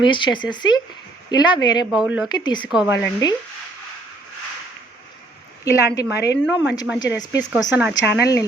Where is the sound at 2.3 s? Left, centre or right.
Centre.